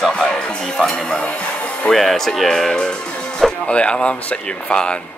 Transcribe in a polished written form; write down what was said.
就係意粉咁樣咯。好嘢，食嘢。我哋啱啱食完飯。